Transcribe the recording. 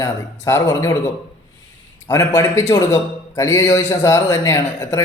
മതി, സാറ് പറഞ്ഞു കൊടുക്കും, അവനെ പഠിപ്പിച്ചു കൊടുക്കും. കലിയ ജ്യോതിഷം സാറ് തന്നെയാണ്. എത്ര